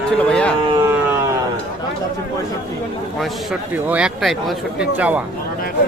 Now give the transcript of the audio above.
ছিল ভাইয়া 65। ও একটাই 65 চাওয়া।